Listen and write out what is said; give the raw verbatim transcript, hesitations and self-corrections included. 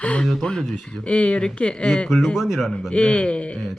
한번 이거 돌려주시죠. 예, 이렇게 이게 예, 글루건이라는 건데 예. 예,